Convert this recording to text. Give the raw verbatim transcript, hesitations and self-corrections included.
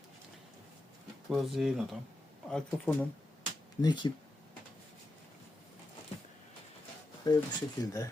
Burası yayın odam. Arka fonum, nickim ve bu şekilde.